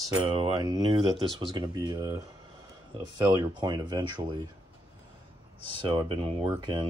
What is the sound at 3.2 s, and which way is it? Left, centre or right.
Speech, centre.